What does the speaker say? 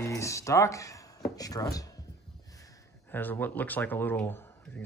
The stock strut has what looks like a little, if you can